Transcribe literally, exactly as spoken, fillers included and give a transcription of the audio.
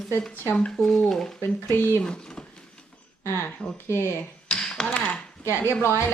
เซตแชมพูเป็นครีม อ่าโอเค ว่าล่ะ แกะเรียบร้อย